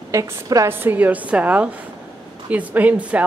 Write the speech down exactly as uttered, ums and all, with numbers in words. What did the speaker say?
Express yourself, himself.